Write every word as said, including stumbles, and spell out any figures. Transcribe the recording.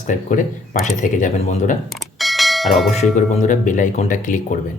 Subscribe করে পাশে থেকে যাবেন বন্ধুরা। আর অবশ্যই করে বন্ধুরা বেল আইকনটা ক্লিক করবেন।